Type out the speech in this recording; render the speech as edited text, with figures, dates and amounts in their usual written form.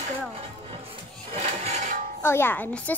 Girl. Oh yeah, and the